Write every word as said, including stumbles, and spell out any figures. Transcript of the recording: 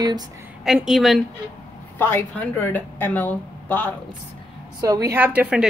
Tubes and even five hundred milliliter bottles. So we have different